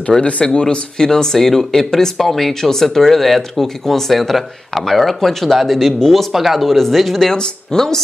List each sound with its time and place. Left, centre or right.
0.2 s speech: left
0.9 s speech: centre
2.1 s speech: centre
5.9 s speech: centre
6.3 s speech: centre